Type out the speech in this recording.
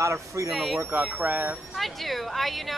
Lot of freedom to work our craft. I do.